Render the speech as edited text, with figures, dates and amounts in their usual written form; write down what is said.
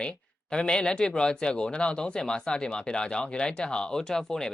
ဒါပေမဲ့လက်တွေ့ project ကို2030မှာစတင်မှာဖြစ်တာကြောင့် United ဟာ Old Trafford နဲ့